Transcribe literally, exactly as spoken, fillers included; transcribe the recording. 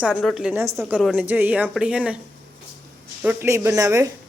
San રોટલી નાસ્તો કરવાની જોઈએ આપણી હે ને રોટલી બનાવે.